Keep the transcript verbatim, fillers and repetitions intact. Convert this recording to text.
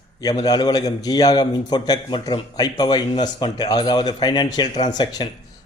எமது அலுவலகம் ஜியாகம் இன்ஃபோடெக் மற்றும் ஐபவர் இன்வெஸ்ட்மெண்ட், அதாவது ஃபைனான்சியல் டிரான்சாக்ஷன்.